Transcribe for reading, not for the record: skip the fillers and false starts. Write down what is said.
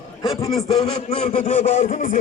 Hepiniz devlet nerede diye bağırdınız ya.